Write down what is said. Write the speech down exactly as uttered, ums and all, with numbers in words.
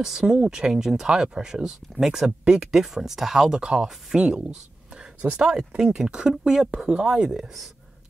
A small change in tire pressures makes a big difference to how the car feels. So I started thinking, could we apply this